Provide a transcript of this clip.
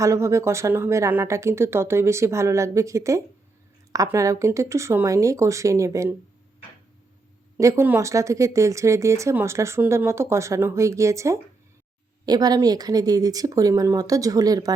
ভালোভাবে কষানো হবে রান্নাটা কিন্তু ততই বেশি ভালো লাগবে খেতে। আপনারাও কিন্তু একটু সময় নিয়ে কষিয়ে নেবেন। দেখুন মশলা থেকে তেল ছেড়ে দিয়েছে, মশলা সুন্দর মতো কষানো হয়ে গিয়েছে। এবার আমি এখানে দিয়ে দিচ্ছি পরিমাণ মতো ঝোলের পানি।